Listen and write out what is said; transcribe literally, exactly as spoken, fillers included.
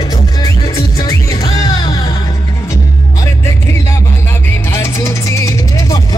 ଆରେ ଦେଖିଲା ବାଲା ବି ନାଚୁଛି।